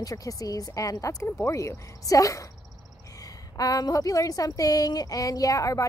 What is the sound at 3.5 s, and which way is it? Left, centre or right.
A woman's voice, left.